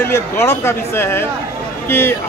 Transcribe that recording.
लिए गौरव का विषय है कि।